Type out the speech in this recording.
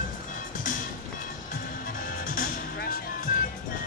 Russian food.